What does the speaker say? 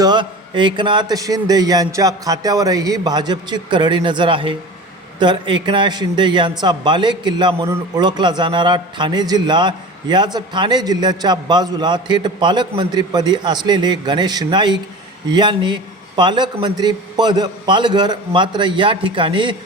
एकनाथ शिंदे यांच्या खात्यावरही भाजपची करडी नजर आहे. तर एकनाथ शिंदे यांचा बालेकिल्ला म्हणून ओळखला जाणारा ठाणे जिल्हा, याच ठाणे जिल्ह्याच्या बाजूला थेट पालकमंत्रीपदी असलेले गणेश नाईक यांनी पालकमंत्रीपद पालघर, मात्र या ठिकाणी.